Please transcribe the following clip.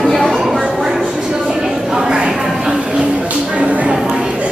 Yellow or orange ticket. All right.